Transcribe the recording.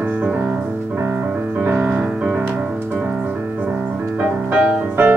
(no speech)